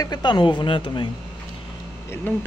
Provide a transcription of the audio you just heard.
Porque tá novo, né, também. Ele não